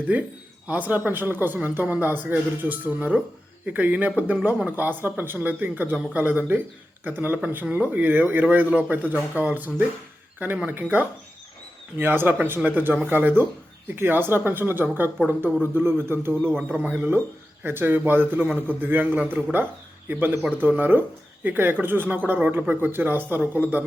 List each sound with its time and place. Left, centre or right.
0.1 s speech: right
16.3 s speech: centre
16.9 s speech: right